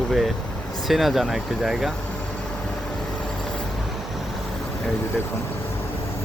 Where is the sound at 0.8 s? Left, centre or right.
Centre.